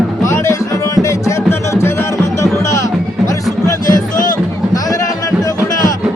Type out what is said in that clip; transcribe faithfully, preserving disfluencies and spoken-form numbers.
పాడేసినటువంటి చెత్తను చెదారం అంతా కూడా పరిశుభ్రం చేస్తూ నగరాన్నంతా కూడా.